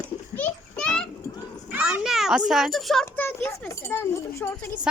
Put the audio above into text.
Anne bu Asel. YouTube Short'ta gitmesin. YouTube Short'a gitmesin.